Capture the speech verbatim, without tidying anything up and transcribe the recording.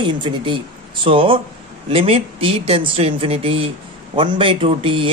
Infinity. So limit t tends to infinity one by two t.